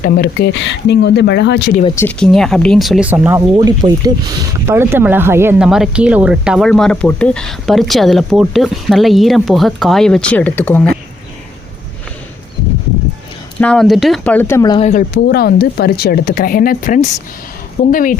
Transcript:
இருக்குது, நீங்கள் வந்து மிளகாய் செடி வச்சுருக்கீங்க அப்படின்னு சொல்லி சொன்னால் ஓடி போயிட்டு பழுத்த மிளகாயை இந்த மாதிரி கீழே ஒரு டவல் மாதிரி போட்டு பறித்து அதில் போட்டு நல்லா ஈரம் போக காய வச்சு எடுத்துக்கோங்க. நான் வந்துட்டு பழுத்த மிளகாய்கள் பூரா வந்து பறித்து எடுத்துக்கிறேன். என்ன ஃப்ரெண்ட்ஸ், உங்கள் வீட்டில்.